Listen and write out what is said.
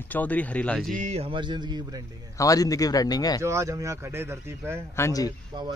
चौधरी हरीलाल जी। जी हमारी जिंदगी की ब्रांडिंग है, हमारी जिंदगी की ब्रांडिंग है जो आज हम यहाँ खड़े धरती पे। हाँ जी। बाबा।